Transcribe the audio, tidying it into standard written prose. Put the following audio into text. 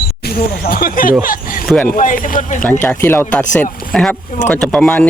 ดูเพื่อน หลังจากที่เราตัดเสร็จนะครับ ก็จะประมาณ